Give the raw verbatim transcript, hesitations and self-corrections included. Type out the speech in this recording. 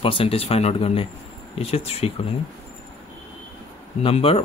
Percentage find out गर्ने। यो चाहिँ थ्रीको लागि। नम्बर।